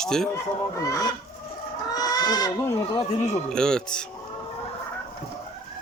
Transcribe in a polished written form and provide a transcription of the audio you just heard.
Saman koyuyor. Böyle oldu mu yumurtalar temiz oluyor. Evet.